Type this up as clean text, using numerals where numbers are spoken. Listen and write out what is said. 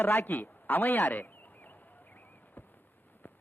ராக்கி அவன் யாரு?